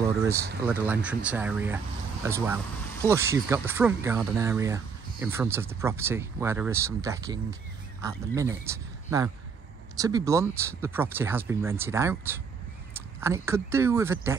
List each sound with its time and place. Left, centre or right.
0.2 s speech: centre